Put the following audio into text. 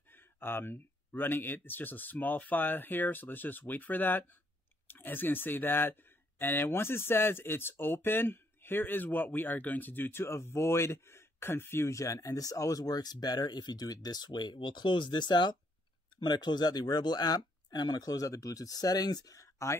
running it. It's just a small file here, so let's just wait for that. It's going to say that. And then once it says it's open, here is what we are going to do to avoid confusion. And this always works better if you do it this way. We'll close this out. I'm going to close out the wearable app, and I'm going to close out the Bluetooth settings. I